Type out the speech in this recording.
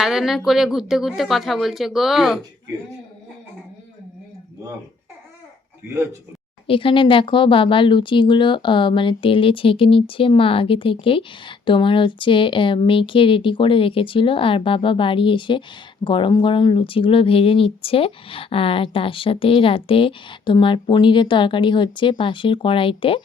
দাদানার কোলে ঘুরতে ঘুরতে কথা বলছে গো। কি হয়েছে? কি হয়েছে? এখানে দেখো বাবা লুচিগুলো মানে তেলে ছেঁকে নিচ্ছে। মা আগে থেকেই তোমার হচ্ছে মেখে রেডি করে রেখেছিল, আর বাবা বাড়ি এসে গরম গরম লুচিগুলো ভেজে নিচ্ছে। আর তার সাথে রাতে তোমার পনিরের তরকারি হচ্ছে পাশের কড়াইতে।